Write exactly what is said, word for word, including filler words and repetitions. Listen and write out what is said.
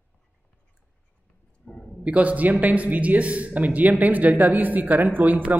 Because G M times V G S, I mean G M times delta V is the current flowing from